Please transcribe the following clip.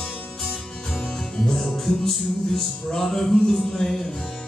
Welcome to this brotherhood of man.